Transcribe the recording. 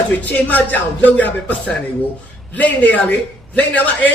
ခြေမကြောင်လောက်ရပဲပတ်စံတွေကိုလိမ့်နေရလေလိမ့်နေမှာ။